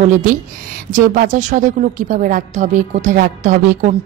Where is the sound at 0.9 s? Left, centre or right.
Right.